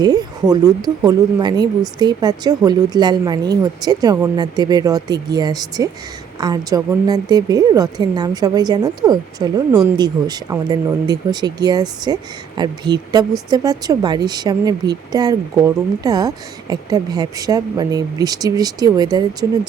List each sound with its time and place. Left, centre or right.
0.0 s speech: centre